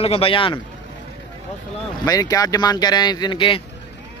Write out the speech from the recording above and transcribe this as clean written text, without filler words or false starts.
भैया भाई क्या डिमांड कर रहे हैं इनके?